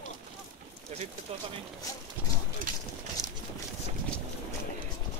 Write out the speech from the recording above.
Ja sitten niin.